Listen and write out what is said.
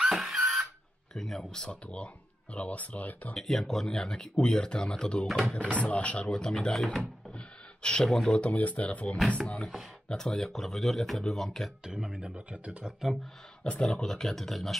Könnyen húzható a ravasz rajta. Ilyenkor nyernek új értelmet a dolgok, amiket összevásároltam idáig. Se gondoltam, hogy ezt erre fogom használni. De hát van egy ekkora vödör, illetve ebből van kettő, mert mindenből kettőt vettem. Ezt lerakod a kettőt egymás.